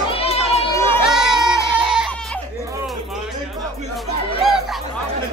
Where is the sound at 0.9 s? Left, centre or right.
Centre.